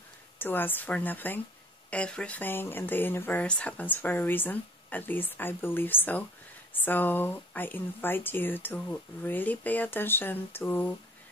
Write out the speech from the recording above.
to us for nothing. Everything in the universe happens for a reason, at least I believe so. So I invite you to really pay attention to